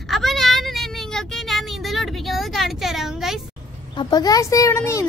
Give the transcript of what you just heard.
അപ്പൊ ഞാൻ നിങ്ങൾക്ക് ഞാൻ നീന്തൽ പഠിപ്പിക്കുന്നത് കാണിച്ചു തരാം ഗൈസ്. അപ്പൊ ഗൈസ് ഇവിടെ നീന്തൽ.